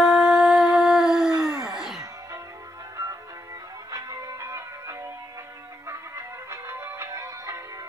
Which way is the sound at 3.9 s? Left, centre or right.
Right.